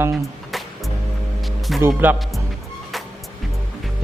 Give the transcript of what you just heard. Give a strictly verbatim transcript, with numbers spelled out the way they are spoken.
Blue black.